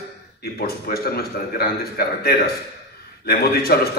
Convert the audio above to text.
y por supuesto a nuestras grandes carreteras. Le hemos dicho a los